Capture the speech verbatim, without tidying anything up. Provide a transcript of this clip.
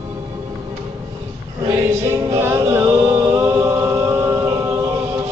Praising the Lord.